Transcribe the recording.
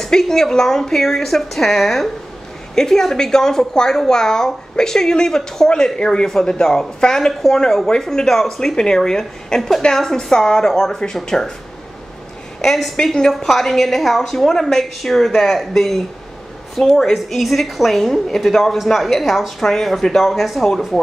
Speaking of long periods of time, if you have to be gone for quite a while, make sure you leave a toilet area for the dog. Find a corner away from the dog's sleeping area and put down some sod or artificial turf. And speaking of potting in the house, you want to make sure that the floor is easy to clean if the dog is not yet house trained or if the dog has to hold it for